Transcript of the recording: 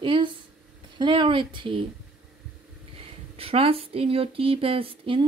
is clarity. Trust in your deepest